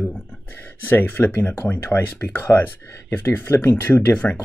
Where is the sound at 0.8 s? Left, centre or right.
Left.